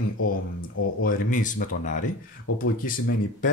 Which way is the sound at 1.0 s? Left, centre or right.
Left.